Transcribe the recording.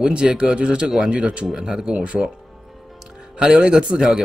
文杰哥就是这个玩具的主人，他就跟我说，还留了一个字条给。